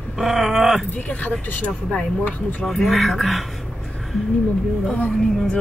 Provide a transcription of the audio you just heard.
Het weekend gaat ook te snel voorbij. Morgen moeten we al werken. Niemand wil dat. Oh, niemand wil.